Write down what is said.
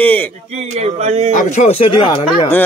အကဆီၣ်စၢဒံးဘၣ်လီၤ.